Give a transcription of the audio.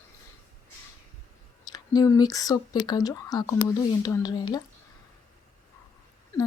ನೀವು ಮಿಕ್ಸ್ ಸೊಪ್ಪು ಬೇಕಾದರೂ ಹಾಕೊಬೋದು, ಏನು ತೊಂದರೆ ಇಲ್ಲ.